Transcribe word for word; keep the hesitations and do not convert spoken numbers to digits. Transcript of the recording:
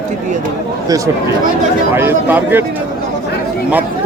দিয়ে দেবো। তেষট্টি। ভাইয়ের টার্গেট মাত্র।